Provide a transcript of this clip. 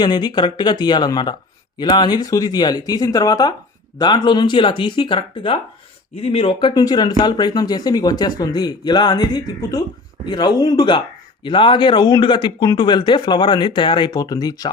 అనేది కరెక్ట్గా తీయాలన్నమాట. ఇలా అనేది సూది తీయాలి. తీసిన తర్వాత దాంట్లో నుంచి ఇలా తీసి కరెక్ట్గా ఇది మీరు 1 నుంచి 2 సార్లు ప్రయత్నం చేస్తే మీకు వచ్చేస్తుంది. ఇలా అనేది తిప్పుతూ ఈ రౌండ్గా ఇలాగే రౌండ్గా తిప్పుకుంటూ వెళ్తే ఫ్లవర్ అనేది తయారైపోతుంది.